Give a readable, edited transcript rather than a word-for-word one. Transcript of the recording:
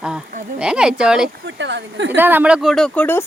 ആ, വേഗം കഴിച്ചോളി. ഇതാ നമ്മളെ കുടു.